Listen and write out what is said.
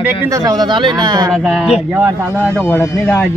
एक मिनिट, सौदा चालू आहे ना. थोडासा जेव्हा चालू आहे तो ओढत नाही.